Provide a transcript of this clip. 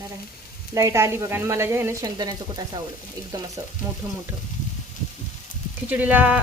आहे. लाईट आली बघा. आणि मला जे आहे ना शेंगदाण्याचं कुट असं आवडतं, एकदम असं मोठं मोठं खिचडीला.